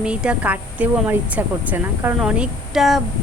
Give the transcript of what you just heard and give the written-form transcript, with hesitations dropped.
এইটা কাটতেও আমার ইচ্ছা করছে না, কারণ অনেকটা।